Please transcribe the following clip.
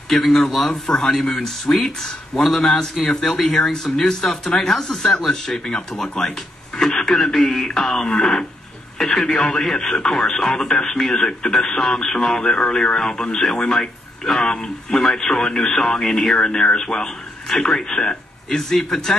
Giving their love for Honeymoon Suite. One of them asking if they'll be hearing some new stuff tonight. How's the set list shaping up to look like? It's going to be all the hits, of course, all the best music, the best songs from all the earlier albums, and we might throw a new song in here and there as well. It's a great set. Is the potential